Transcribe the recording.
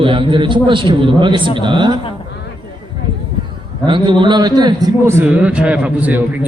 양들을 통과시켜 보도록 하겠습니다. 양들 올라갈 때 뒷모습 잘 봐보세요.